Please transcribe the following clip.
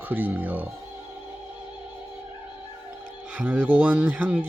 그리며 하늘고원 향기.